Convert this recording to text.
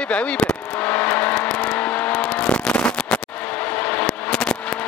Ben oui, ben.